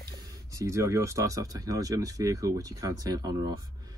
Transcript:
So you do have your start-stop technology on this vehicle, which you can turn on or off.